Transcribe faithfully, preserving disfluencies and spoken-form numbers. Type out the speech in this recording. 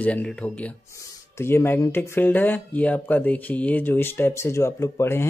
Generate हो गया। तो ये मैग्नेटिक फील्ड है, ये आपका देखिए ये जो इस टाइप से जो आप लोग पढ़े हैं।